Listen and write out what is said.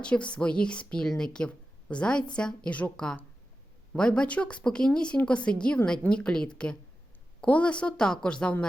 Своїх спільників – зайця і жука. Байбачок спокійнісінько сидів на дні клітки. Колесо також завмерло.